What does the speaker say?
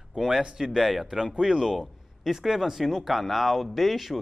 Com esta ideia, tranquilo? Inscrevam-se no canal, deixe o